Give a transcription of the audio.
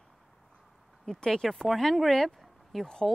You take your forehand grip, you hold